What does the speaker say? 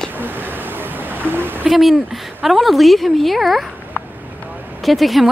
Like, I mean, I don't want to leave him here. Can't take him.